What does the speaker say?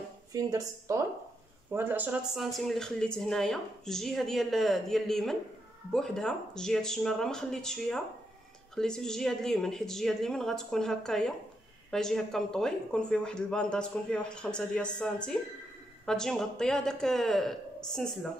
فين درت الطول، وهاد 10 سنتيم اللي خليت هنايا في الجهة ديال اليمين بوحدها، جهة الشمال راه ما خليتش فيها، خليت في الجهة ديال اليمين، حيت الجهة ديال اليمين غتكون هكايا، غيجي هكا مطوي، يكون فيه واحد الباندا تكون فيها واحد 5 ديال السنتيم، غتجي مغطيه داك السلسلة.